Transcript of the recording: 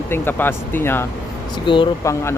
Capacity niya siguro pang ano.